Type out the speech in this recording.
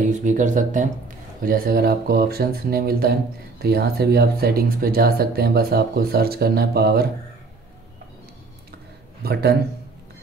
Use भी कर सकते हैं। और जैसे अगर आपको ऑप्शंस नहीं मिलता है तो यहाँ से भी आप सेटिंग्स पे जा सकते हैं। बस आपको सर्च करना है पावर बटन।